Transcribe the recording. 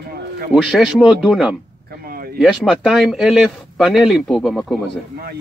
הוא 600 דונם. יש 200,000 פאנלים פה במקום הזה.